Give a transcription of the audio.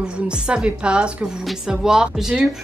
Vous ne savez pas, ce que vous voulez savoir. J'ai eu